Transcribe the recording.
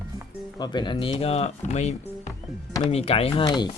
พอเป็นอันนี้ก็ไม่มีไกด์ให้